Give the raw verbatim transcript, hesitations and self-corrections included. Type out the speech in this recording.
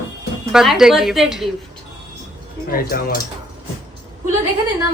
Birthday gift. Gift. এটা আমার। খুলে দেখে নে না।